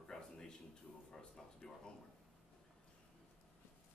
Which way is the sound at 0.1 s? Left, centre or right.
Centre.